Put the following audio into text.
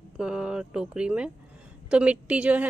टोकरी में। तो मिट्टी जो है।